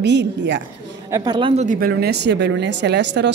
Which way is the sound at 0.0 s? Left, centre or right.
Right.